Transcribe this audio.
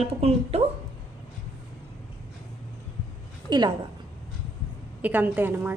కలుపుకుంటూ ఇలాగా ఇక అంతే అన్నమాట.